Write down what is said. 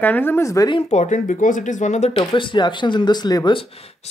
Mechanism is very important because it is one of the toughest reactions in the syllabus.